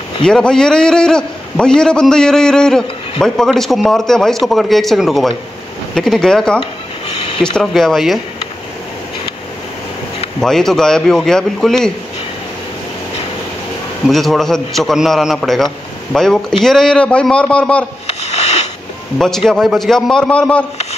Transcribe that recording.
ये रहा भाई, ये रहा, ये रहा, ये रहा भाई, ये रहा बंदा, ये रहा, ये रहा, ये रहा भाई, पकड़ इसको, मारते हैं भाई इसको पकड़ के। एक सेकंड रुको भाई, लेकिन ये गया कहाँ, किस तरफ गया भाई ये? भाई ये तो गायब ही हो गया बिल्कुल ही। मुझे थोड़ा सा चौकन्ना रहना पड़ेगा भाई। वो ये रहा, ये रहा भाई, मार मार मार, बच गया भाई, बच गया, मार मार मार।